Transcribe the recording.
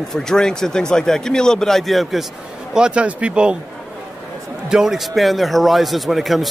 For drinks and things like that. Give me a little bit of idea, because a lot of times people don't expand their horizons when it comes